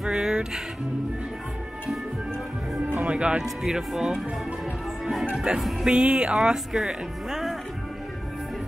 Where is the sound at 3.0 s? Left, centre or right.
Right.